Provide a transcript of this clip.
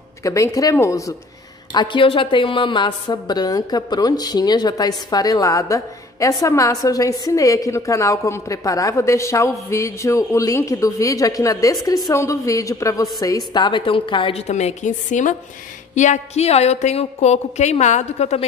Fica bem cremoso. Aqui eu já tenho uma massa branca prontinha, já tá esfarelada. Essa massa eu já ensinei aqui no canal como preparar. Vou deixar o link do vídeo aqui na descrição do vídeo pra vocês, tá? Vai ter um card também aqui em cima. E aqui, ó, eu tenho o coco queimado, que eu também